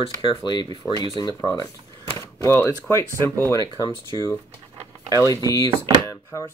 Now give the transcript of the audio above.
Carefully before using the product. Well, it's quite simple when it comes to LEDs and power.